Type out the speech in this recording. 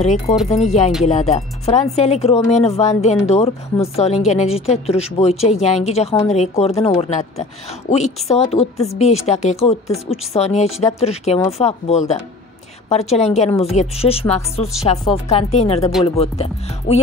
Rekordini yangiladi. Fransiyalik Romen Van den Dorp muz solingan idishda turish bo'yicha yangi jahon rekordini o'rnatdi. U 2 soat 35 daqiqa 33 soniya chidab turishga muvaffaq bo'ldi. Parchalangan muzga tushish maxsus shaffof konteynerda bo'lib o'tdi. U.